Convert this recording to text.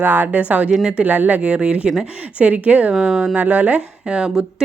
ആരുടെ സൗജന്യത്തിലല്ല കയറിയിരിക്കുന്നത്. ശരിക്ക് നല്ലപോലെ.